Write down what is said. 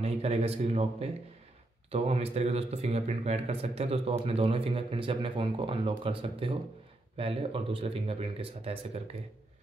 नहीं करेगा screen lock पे। तो हम इस तरीके से दोस्तों फिंगरप्रिंट को ऐड कर सकते हैं। दोस्तों अपने दोनों फिंगरप्रिंट से अपने फ़ोन को अनलॉक कर सकते हो, पहले और दूसरे फिंगरप्रिंट के साथ ऐसे करके।